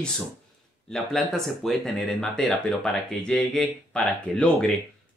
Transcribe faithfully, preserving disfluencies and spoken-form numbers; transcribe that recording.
La planta se puede tener en matera, pero para que llegue, para que logre